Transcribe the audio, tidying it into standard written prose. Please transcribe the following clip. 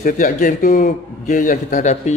Setiap game tu, game yang kita hadapi.